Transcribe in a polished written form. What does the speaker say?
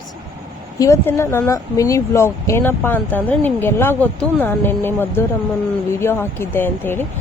ಇವತ್ತಿನ ನನ್ನ mini vlog ಏನಪ್ಪ ಅಂತಂದರೆ, ನಿಮಗೆಲ್ಲ ಗೊತ್ತು, ನಾನು ನಿನ್ನೆ ಮದ್ದೂರಮ್ಮನ ವಿಡಿಯೋ ಹಾಕಿದ್ದೆ ಅಂತೇಳಿ.